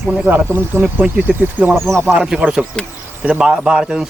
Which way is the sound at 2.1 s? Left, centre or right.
Centre.